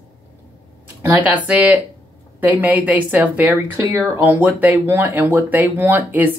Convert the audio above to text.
Like I said, they made themselves very clear on what they want, and what they want is